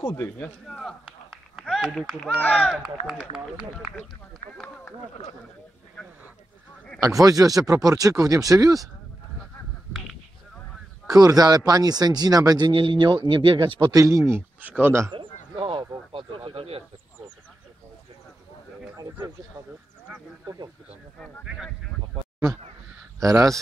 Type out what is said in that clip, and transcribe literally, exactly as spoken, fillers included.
Chudy, nie? Chudy, kurwa, tam taką ma, ale A Gwoździu jeszcze proporczyków nie przywiózł? Kurde, ale pani sędzina będzie nie, linio, nie biegać po tej linii. Szkoda. No, bo wpadłem, a tam jest taki chłopak. Ale gdzie, gdzie wpadł? Po prostu tam. Teraz.